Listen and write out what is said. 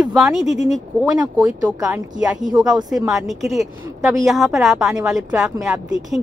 वानी दीदी ने कोई ना कोई तो कांड किया ही होगा उसे मारने के लिए। तभी यहाँ पर आप आने वाले ट्रैक में आप देखेंगे।